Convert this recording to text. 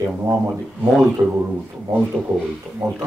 È un uomo molto evoluto, molto colto, molto.